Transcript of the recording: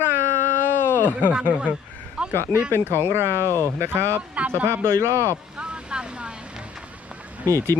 เรา เกาะนี้เป็นของเรานะครับ สภาพโดยรอบ ก็ตามหน่อย นี่ทีม